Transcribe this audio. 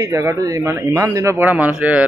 এই জেগাটো ইমান দিনৰ পৰা মানুহ।